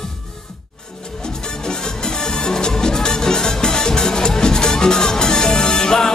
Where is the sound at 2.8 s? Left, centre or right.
Left.